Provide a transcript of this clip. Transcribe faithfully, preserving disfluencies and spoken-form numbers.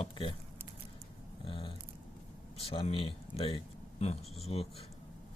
Кнопки е, самі, деякі, ну, звук.